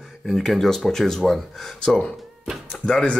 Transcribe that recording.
and you can just purchase one. So that is